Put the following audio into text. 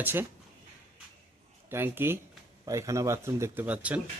আছে ট্যাঙ্কি, পায়খানা বাথরুম দেখতে পাচ্ছেন।